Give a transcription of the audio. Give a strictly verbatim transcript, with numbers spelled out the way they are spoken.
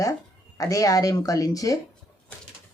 அதே ஆறே முக்கால் இன்ச்சு.